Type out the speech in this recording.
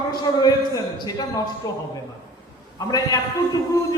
অগ্রসর হয়েছেন, সেটা নষ্ট হবে না। আমরা এতটুকু।